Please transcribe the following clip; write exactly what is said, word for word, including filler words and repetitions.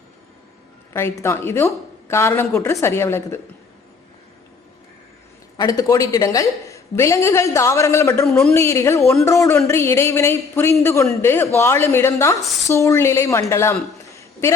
Right தான். இதுவும் காரணம் கூற்று சரியா விளக்குது. அடுத்து கோடிட்டிடங்கள். விலங்குகள், தாவரங்கள் மற்றும் நுண்ணுயிரிகள் ஒன்றோடொன்று இடைவினை புரிந்து கொண்டு வாழும் இடம்தான் சூழ்நிலை மண்டலம். பிற.